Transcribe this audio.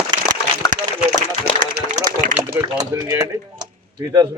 అందరూ కోరుతున్న పెద్దలందరూ కూడా ప్రతి ఇంటికి కౌన్సిలింగ్ చేయండి. టీచర్స్.